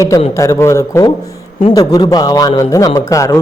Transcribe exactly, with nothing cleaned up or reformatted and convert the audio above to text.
தருவதற்கும் இந்த குரு பகவான் வந்து நமக்கு அருள்.